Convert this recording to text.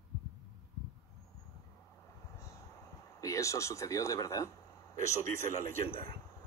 ¿Y eso sucedió de verdad? Eso dice la leyenda.